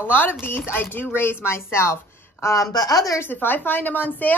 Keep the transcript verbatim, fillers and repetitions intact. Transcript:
A lot of these I do raise myself, um, but others, if I find them on sale,